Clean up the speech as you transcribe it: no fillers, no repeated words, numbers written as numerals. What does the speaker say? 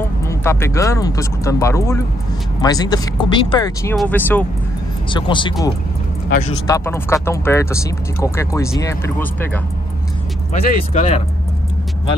Não tá pegando, não tô escutando barulho, mas ainda ficou bem pertinho. Eu vou ver se eu consigo ajustar para não ficar tão perto assim, porque qualquer coisinha é perigoso pegar. Mas é isso, galera.